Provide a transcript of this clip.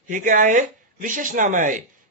हे काय आहे? विशेष नाम आहे.